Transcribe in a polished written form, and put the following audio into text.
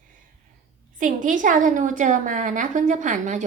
สิ่งที่ชาวธนูเจอมานะเพิ่งจะผ่านมา